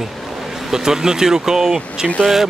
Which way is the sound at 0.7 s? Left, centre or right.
Centre.